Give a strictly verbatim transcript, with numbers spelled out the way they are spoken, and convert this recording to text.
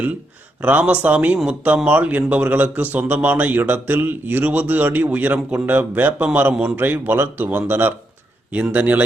ராமசாமி முத்தம்மாள் என்பவர்களுக்கு சொந்தமான இடத்தில் இருபது அடி உயரம் கொண்ட வேப்ப மரம் ஒன்றை வளர்த்து வந்தனர். இந்த நிலை.